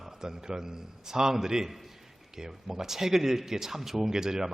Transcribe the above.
어떤 그런 상황들이 이렇게 뭔가 책을 읽기에 참 좋은 계절이라.